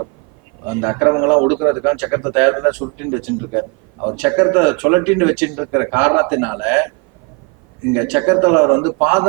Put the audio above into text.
அந்த அக்கிரமங்கள்லாம் ஒடுக்குறதுக்கான சக்கரத்தை தயார் பண்ணி சுருட்டின்னு வச்சுட்டு இருக்காரு. அவர் சக்கரத்தை சுழட்டின்னு வச்சுட்டு இருக்கிற காரணத்தினால இங்க சக்கரத்தில் அவர் வந்து பாத